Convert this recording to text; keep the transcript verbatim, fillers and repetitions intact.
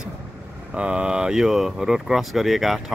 यो road cross गरिएका ठाउँ।